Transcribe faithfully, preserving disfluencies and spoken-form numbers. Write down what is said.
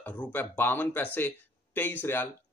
रुपए बावन पैसे, तेईस रियाल।